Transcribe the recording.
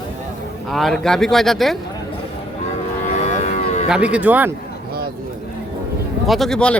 আর গাভী কয় দাঁতের? গাভী কি জোয়ান? কত কি বলে?